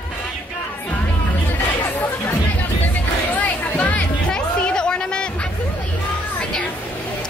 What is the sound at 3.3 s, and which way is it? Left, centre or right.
Music, left.